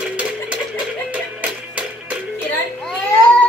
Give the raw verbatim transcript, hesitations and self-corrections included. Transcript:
Kiran.